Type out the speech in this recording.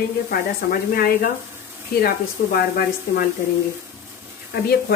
फ़ायदा समझ में आएगा, फिर आप इसको बार बार इस्तेमाल करेंगे। अब ये।